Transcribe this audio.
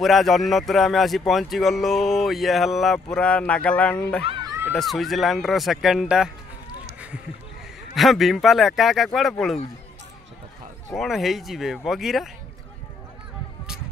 ପୁରା ଜନ୍ନତରେ ଆମେ ଆସି ପହଞ୍ଚିଗଲୁ। ଇଏ ହେଲା ପୁରା ନାଗାଲାଣ୍ଡ, ଏଇଟା ସୁଇଜରଲ୍ୟାଣ୍ଡର ସେକେଣ୍ଡଟା। ଭୀମପାଲ ଏକା ଏକା କୁଆଡ଼େ ପଳଉଛି? କ'ଣ ହେଇଛି ବେ ବଗିରା?